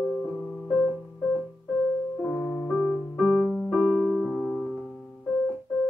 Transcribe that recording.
(no speech)